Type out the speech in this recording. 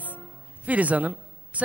Filiz Hanım.